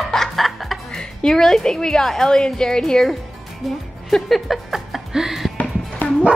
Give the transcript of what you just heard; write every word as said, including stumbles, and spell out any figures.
You really think we got Ellie and Jared here? Yeah.